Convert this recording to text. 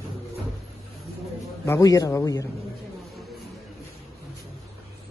बाबू ये रहा, बाबू ये रहा।